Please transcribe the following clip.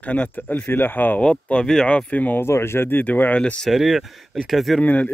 قناة الفلاحة والطبيعة في موضوع جديد وعلى السريع. الكثير من.